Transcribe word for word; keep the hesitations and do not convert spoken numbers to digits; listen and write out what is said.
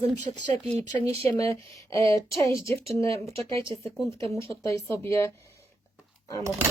Przetrzepie i przeniesiemy e, część dziewczyny. Poczekajcie sekundkę, muszę tutaj sobie... A może